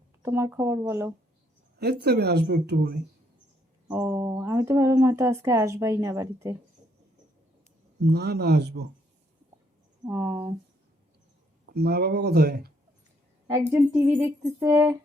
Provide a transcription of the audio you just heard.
তোমার খবর বলো। এই তো আমি আসবো একটু পরে। ও, আমি তো ভাবলাম হয়তো আজকে আসবাই না বাড়িতে। না না, আসবো। ও। মা বাবা কোথায়? একজন টিভি দেখতেছে।